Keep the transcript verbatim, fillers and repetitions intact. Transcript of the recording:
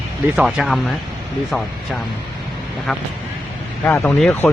รีสอร์ทชะอำนะรีสอร์ทชะอำ นะครับ ก็ตรงนี้คน